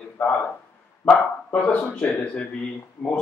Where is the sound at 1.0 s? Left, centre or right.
Left.